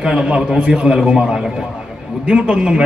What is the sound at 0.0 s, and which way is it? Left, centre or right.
A man's voice, centre.